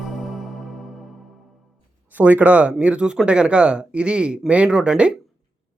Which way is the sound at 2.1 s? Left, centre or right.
Right.